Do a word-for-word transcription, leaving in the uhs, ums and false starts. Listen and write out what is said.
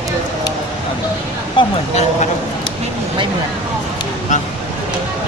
ก็เหมือนกันครับ ไม่เหมือน อ่ะ